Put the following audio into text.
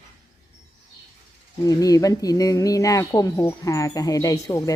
มื้อนี้วันที่ 1 มีนาคม 65ก็ให้ได้โชคได้